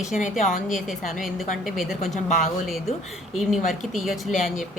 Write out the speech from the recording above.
Machine అయితే on చేసేసాను, ఎందుకంటే వెదర్ కొంచెం బాగోలేదు, ఈవినింగ్ వరకు తీయొచ్చులే అని చెప్పి.